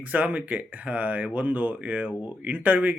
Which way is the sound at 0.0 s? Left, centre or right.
Right.